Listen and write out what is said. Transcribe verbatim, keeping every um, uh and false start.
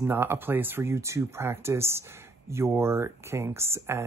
Not a place for you to practice your kinks and